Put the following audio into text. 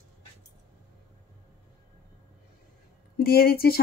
দিয়ে দিচ্ছি।